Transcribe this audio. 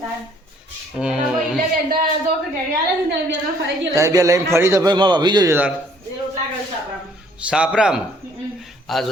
તારે બે લઈને ફરી તો ભાઈ મારા ભાભી જોજો તાર. સાપરામ. આ.